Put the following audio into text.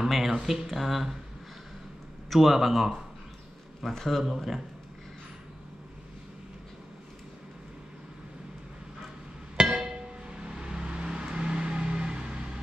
Mẹ nó thích chua và ngọt và thơm các bạn ạ.